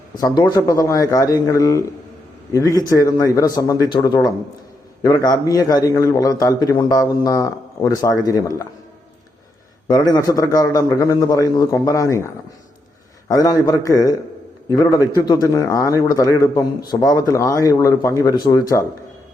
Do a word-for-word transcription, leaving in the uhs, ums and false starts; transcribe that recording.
സന്തോഷപ്രദമായ കാര്യങ്ങളിൽ ഇഴുകിച്ചേരുന്ന ഇവരെ സംബന്ധിച്ചിടത്തോളം ഇവർക്ക് ആത്മീയ കാര്യങ്ങളിൽ വളരെ താല്പര്യമുണ്ടാവുന്ന ഒരു സാഹചര്യമല്ല. ഭരണി നക്ഷത്രക്കാരുടെ മൃഗമെന്ന് പറയുന്നത് കൊമ്പനാനയാണ്. അതിനാൽ ഇവർക്ക് ഇവരുടെ വ്യക്തിത്വത്തിന് ആനയുടെ തലയെടുപ്പും സ്വഭാവത്തിൽ ആകെയുള്ളൊരു ഭംഗി പരിശോധിച്ചാൽ.